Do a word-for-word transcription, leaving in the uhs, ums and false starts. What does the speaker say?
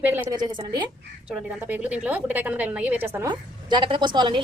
పేగులు అయితే వేరు చేసేసానండి. చూడండి, ఇదంతా పేగులు. దీంట్లో గుడ్డకాయ, కందకాయలు ఉన్నాయి, వేరు చేస్తాను. జాగ్రత్తగా కోసుకోవాలండి.